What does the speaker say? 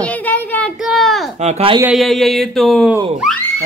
हाँ खाई गई है ये तो।